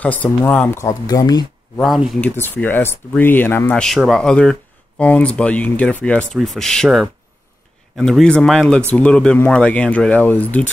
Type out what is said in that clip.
custom ROM called GummyROM. You can get this for your S3, and I'm not sure about other phones, but you can get it for your S3 for sure. And the reason mine looks a little bit more like Android L is due to